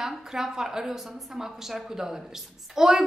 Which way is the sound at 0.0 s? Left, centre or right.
Centre.